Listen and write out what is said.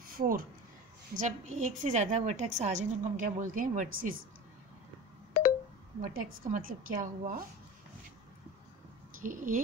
4। जब एक से ज़्यादा वर्टेक्स आ जाए तो उनको हम क्या बोलते हैं? वर्टिसेस। वर्टेक्स का मतलब क्या हुआ कि एक।